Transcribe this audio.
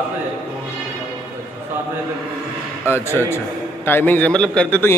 अच्छा, टाइमिंग है, मतलब करते तो।